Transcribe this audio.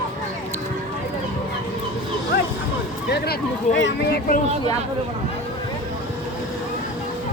আমি একবার উঠছি।